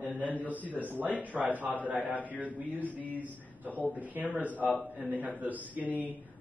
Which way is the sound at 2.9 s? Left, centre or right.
Left.